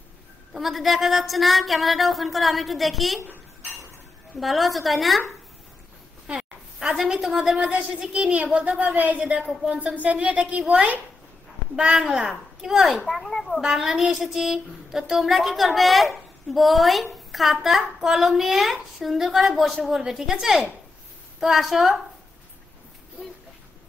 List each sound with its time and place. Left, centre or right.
0.6 s speech: centre
4.4 s speech: centre
6.2 s a sound: centre
7.0 s a woman's voice: centre
12.2 s a woman's voice: centre
13.1 s speech: centre
13.6 s speech: centre